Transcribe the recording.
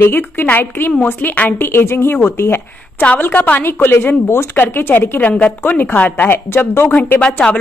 क्योंकि night cream mostly anti ageing ही होती है। चावल का पानी कोलेजन बूस्ट करके चेहरे की रंगत को निखारता है। जब 2 घंटे बाद चावल।